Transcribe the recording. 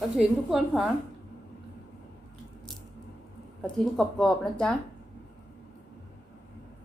กระถินทุกคนค่ะ กระถินกรอบๆนะจ๊ะ